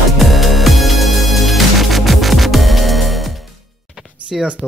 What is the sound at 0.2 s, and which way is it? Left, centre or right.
Music, centre.